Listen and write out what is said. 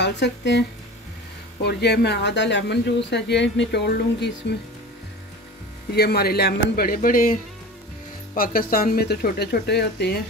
डाल सकते हैं। और ये मैं आधा लेमन जूस है ये निचोड़ लूँगी इसमें। ये हमारे लेमन बड़े बड़े हैं, पाकिस्तान में तो छोटे छोटे होते हैं।